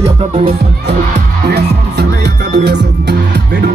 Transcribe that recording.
You have to do something.